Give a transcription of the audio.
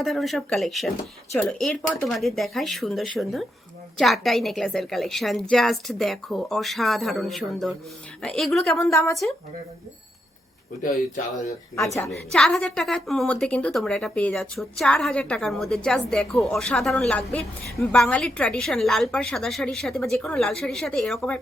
অসাধারণ সব কালেকশন। চলো এরপর তোমাদের দেখাই সুন্দর সুন্দর চারটাই নেকলেসের কালেকশন। জাস্ট দেখো, অসাধারণ সুন্দর। এগুলো কেমন দাম আছে? ওইটা ওই 4000। আচ্ছা, 4000 টাকার মধ্যে কিন্তু তোমরা এটা পেয়ে যাচ্ছ। 4000 টাকার মধ্যে। জাস্ট দেখো, অসাধারণ লাগবে। বাঙালির ট্র্যাডিশন, লাল পাড় সাদা শাড়ির সাথে বা যে কোনো লাল শাড়ির সাথে এরকম।